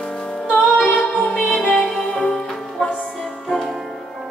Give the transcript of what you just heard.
Doiel cu mine iul oase.